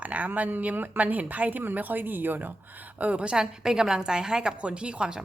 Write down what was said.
นะมันเห็นไพ่ที่มันไม่ค่อยดีเยอะเนาะเออเพราะฉะนั้นเป็นกำลังใจให้กับคนที่ความสัม